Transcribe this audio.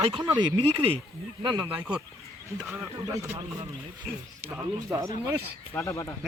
রাইখর না রে, মিরিক রে। না না, রাইখর। দারুণ দারুণ, মানে বাটা বাটা।